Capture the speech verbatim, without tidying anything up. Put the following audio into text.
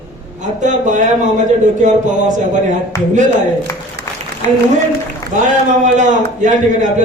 आता बाळ्या मामाच्या डोक्यावर पवार साहेबांनी हात ठेवलेला आहे आणि म्हणून बाळ्या मामाला या ठिकाणी आपल्या.